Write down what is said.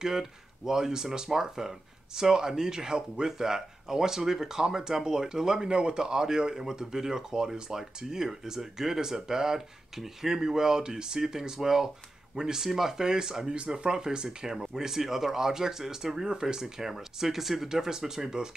good while using a smartphone. So I need your help with that. I want you to leave a comment down below to let me know what the audio and what the video quality is like to you. Is it good? Is it bad? Can you hear me well? Do you see things well? When you see my face, I'm using the front-facing camera. When you see other objects, it's the rear-facing camera. So you can see the difference between both